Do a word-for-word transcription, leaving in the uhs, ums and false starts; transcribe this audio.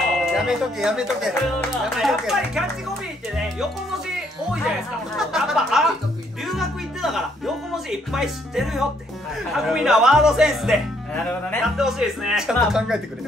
やめとけやめとけ。やっぱりキャッチコピーってね、横文字多いじゃないですか。やっぱあ、留学行ってたから横文字いっぱい知ってるよって、巧みなワードセンスでなるほどね、やってほしいですね。ちゃんと考えてくれ。